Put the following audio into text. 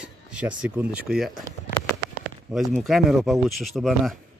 Сейчас, секундочку, я возьму камеру получше, чтобы она.